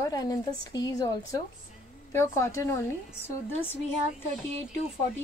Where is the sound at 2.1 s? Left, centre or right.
Centre.